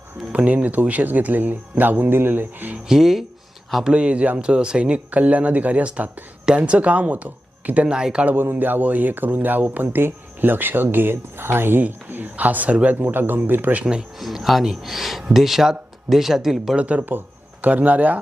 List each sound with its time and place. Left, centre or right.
0.3 s speech: right
2.8 s speech: centre
3.8 s speech: right
7.9 s speech: centre
8.4 s speech: right
9.8 s speech: right
13.0 s speech: right
14.2 s speech: centre
16.7 s speech: right
17.0 s speech: right